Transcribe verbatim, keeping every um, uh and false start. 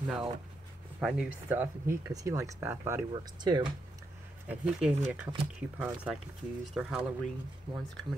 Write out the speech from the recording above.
Smell my new stuff, and he, because he likes Bath Body Works too, and he gave me a couple coupons I could use. Their Halloween ones coming.